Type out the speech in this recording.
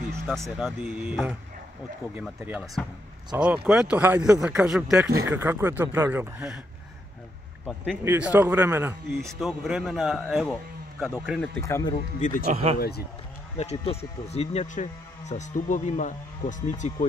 Šta se radi i od kog je materijala. A ovo, koja je to, hajde da kažem, tehnika, kako je to pravljeno? Pa tehnika iz tog vremena? Iz tog vremena, evo, kad okrenete kameru, vidjet ćete ovaj zid. Znači, to su pozidnjače sa stubovima, kosnici koji